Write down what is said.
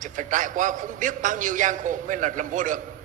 Phải trải qua không biết bao nhiêu gian khổ mới là làm vua được.